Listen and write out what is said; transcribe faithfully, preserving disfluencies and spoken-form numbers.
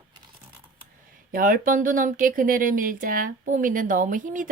열 번도 넘게 그네를 밀자 뽀미는 너무 힘이